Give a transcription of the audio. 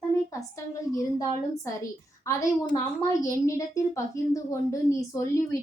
கஷ்டங்கள் இருந்தாலும் சரி, அதை உன் அம்மா என்னிடத்தில் பகிர்ந்து கொண்டு நீ சொல்லிவிட்டு.